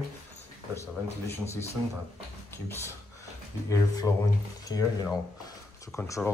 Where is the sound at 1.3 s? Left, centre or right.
Left.